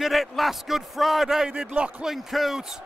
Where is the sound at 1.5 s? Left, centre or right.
Centre.